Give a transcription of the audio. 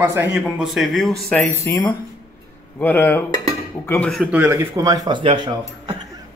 A serrinha, como você viu, serra em cima. Agora o câmera chutou ele aqui, ficou mais fácil de achar, ó.